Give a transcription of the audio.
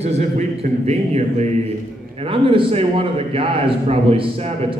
As if we've conveniently, and I'm going to say one of the guys probably sabotaged.